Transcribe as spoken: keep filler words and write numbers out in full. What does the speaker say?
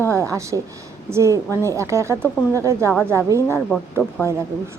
আসে যে মানে একা একা তো কোনো জায়গায় যাওয়া যাবেই না, আর বড্ড ভয় লাগে।